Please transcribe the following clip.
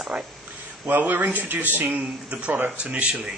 Right? Well, we're introducing the product initially.